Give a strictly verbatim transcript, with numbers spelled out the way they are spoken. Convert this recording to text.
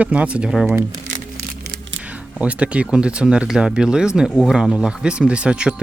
п'ятнадцять гривень. Ось такий кондиціонер для білизни у гранулах вісімдесят чотири.